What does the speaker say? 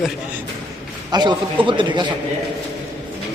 আসো, উপর থেকে আসো।